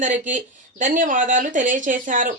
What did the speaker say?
అందరికీ ధన్యవాదాలు తెలియజేశారు.